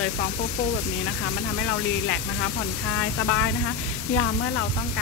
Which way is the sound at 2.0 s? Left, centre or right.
Left.